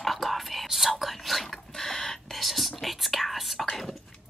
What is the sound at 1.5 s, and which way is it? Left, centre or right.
Whispering, centre.